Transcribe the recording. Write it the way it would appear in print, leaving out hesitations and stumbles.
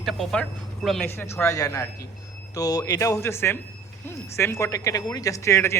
এটা প্রপার পুরো মেশিনে ছড়া যায় না আর কি। তো এটাও হচ্ছে same category, just ট্রেটা।